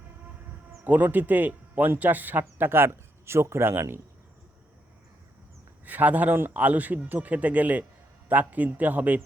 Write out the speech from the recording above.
কোনোটিতে 50-60 টাকার চোখ রাঙানি। সাধারণ আলু সিদ্ধ খেতে গেলে তা কিনতে হবে।